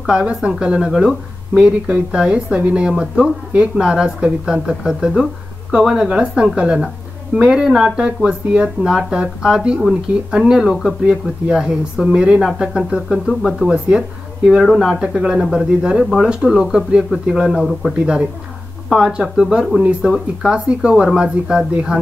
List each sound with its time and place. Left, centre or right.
0.0 s speech: centre
15.0 s speech: centre
17.9 s speech: centre